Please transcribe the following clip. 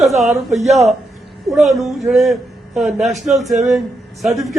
ہزار روپیہ اوہناں نوں جیہڑے national saving certificate.